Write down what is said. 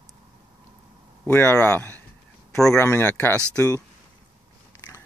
We are programming a CAS2.